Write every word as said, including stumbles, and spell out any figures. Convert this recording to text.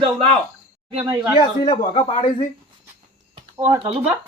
જાઉં, લાવ. કે નહીં વાત ક્યાં છે લે ભોગા પાડે છે? ઓહ ચલુભા.